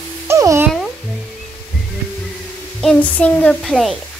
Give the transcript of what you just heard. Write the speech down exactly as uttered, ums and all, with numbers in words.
In, in single player.